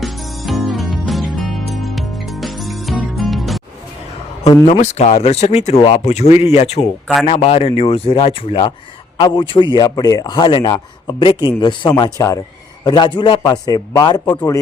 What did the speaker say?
નમસ્કાર દર્શક મિત્રો, આપ જોઈ રહ્યા છો કાનાબાર ન્યૂઝ રાજુલા. આવો જોઈએ આપણે હાલના બ્રેકિંગ સમાચાર. રાજુલા પાસે 12 પટોળી.